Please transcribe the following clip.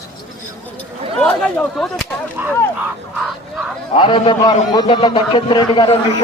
ఆరో వారు కూతుర్ల దక్షిత్ రెడ్డి గారు.